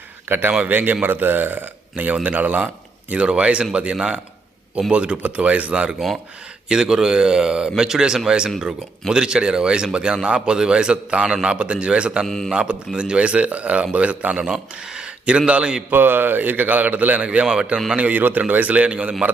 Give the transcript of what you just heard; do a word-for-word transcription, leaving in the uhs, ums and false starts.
கட்டாயமாக வேங்கை மரத்தை நீங்கள் வந்து நடலாம். இதோட வயசுன்னு பார்த்தீங்கன்னா ஒம்பது டு பத்து வயசு தான் இருக்கும். இதுக்கு ஒரு மெச்சுரேஷன் வயசுன்னு இருக்கும். முதிர்ச்சி அடைகிற வயசுன்னு பார்த்தீங்கன்னா நாற்பது வயசை தாண்டணும், நாற்பத்தஞ்சு வயசை தான் நாற்பத்தஞ்சு வயசு ஐம்பது வயசை தாண்டணும். இருந்தாலும் இப்போ இருக்க காலகட்டத்தில் எனக்கு வேகமாக வெட்டணும்னா நீங்கள் இருபத்தி ரெண்டு வயசுலேயே நீங்கள் வந்து மரத்தை.